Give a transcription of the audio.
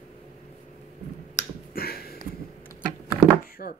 Sharp.